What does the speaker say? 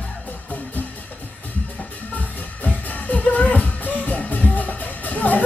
ช่วยด้วย